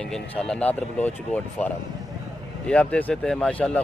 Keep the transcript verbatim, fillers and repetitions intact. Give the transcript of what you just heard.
इंशाल्लाह। Nadar Bloch goat farm, ये आप देख सकते हैं माशाल्लाह।